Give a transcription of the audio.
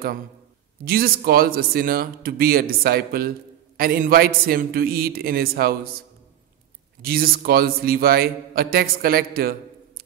Come. Jesus calls a sinner to be a disciple and invites him to eat in his house. Jesus calls Levi, a tax collector,